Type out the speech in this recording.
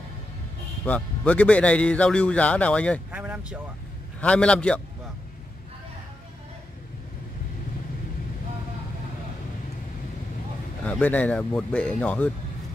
Vâng, với cái bệ này thì giao lưu giá nào anh ơi? 25 triệu ạ. 25 triệu. Vâng. À, bên này là một bệ nhỏ hơn.